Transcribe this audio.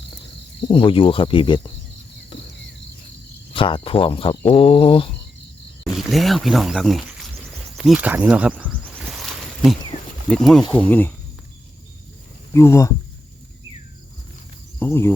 โอ้ บ่อยู่ครับพี่ เบ็ดขาดพร้อมครับ โอ้ อีกแล้วพี่น้อง หลังนี่ มีการอยู่แล้วครับ นี่ เบ็ดห้อยโค้งอยู่นี่ อยู่บ่ โอ้ อยู่